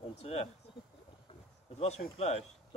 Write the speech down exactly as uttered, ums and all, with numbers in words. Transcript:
Onterecht. Het was hun kluis.